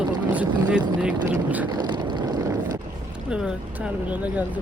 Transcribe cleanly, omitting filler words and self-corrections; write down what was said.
Müzik dinleye dinleye giderim ben. Evet, terminale geldim.